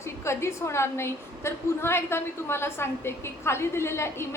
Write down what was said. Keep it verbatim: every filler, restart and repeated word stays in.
कधीच होणार नाही. तर पुन्हा एकदा मी तुम्हाला सांगते की खाली दिलेल्या ईमेल.